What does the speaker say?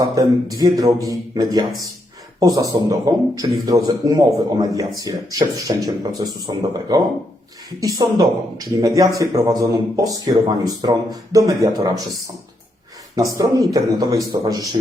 Zatem dwie drogi mediacji. Pozasądową, czyli w drodze umowy o mediację przed wszczęciem procesu sądowego, i sądową, czyli mediację prowadzoną po skierowaniu stron do mediatora przez sąd. Na stronie internetowej Stowarzyszenia